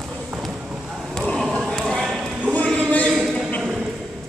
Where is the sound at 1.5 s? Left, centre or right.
Centre.